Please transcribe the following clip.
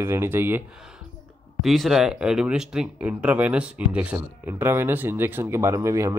रहनी चाहिए। तीसरा है administering intravenous injection. Intravenous injection के बारे में भी हमें